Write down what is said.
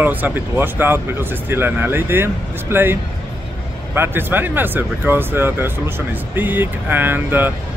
It's a bit washed out because it's still an LED display, but it's very immersive because the resolution is big and